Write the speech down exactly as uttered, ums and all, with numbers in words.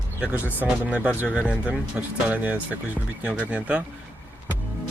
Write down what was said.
Jako że jest samochodem najbardziej ogarniętym, choć wcale nie jest jakoś wybitnie ogarnięta.